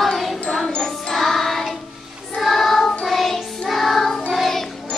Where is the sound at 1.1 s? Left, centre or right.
Centre.